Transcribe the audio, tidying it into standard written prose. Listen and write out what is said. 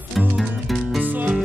(no speech)